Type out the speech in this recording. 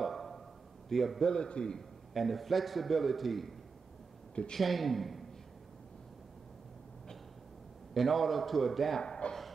The ability and the flexibility to change in order to adapt.